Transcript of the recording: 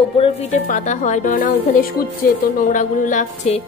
ওপরের পিঠে পাতা হয়, ডনা ওখানে শুচ্ছে, তো নোংরাগুলো লাগছে।